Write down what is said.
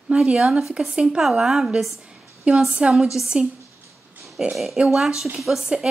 Mariana fica sem palavras e o Anselmo disse: Eu acho que você.